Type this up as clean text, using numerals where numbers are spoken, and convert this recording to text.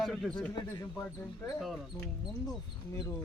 Facilities important. నువ్వు ముందు మీరు.